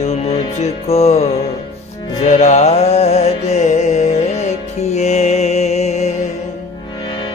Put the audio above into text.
मुझको जरा देखिए।